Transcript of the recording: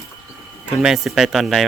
คุณแม่สิไปตอนใด